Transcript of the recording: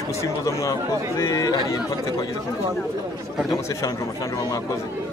Gusimbuza mwakoze hari impact kwagize ku mukino cyangwa se changement mwakoze?